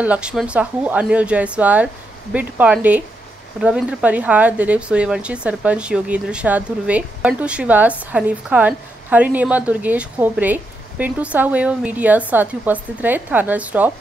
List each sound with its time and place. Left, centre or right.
0.0 s a woman's voice: centre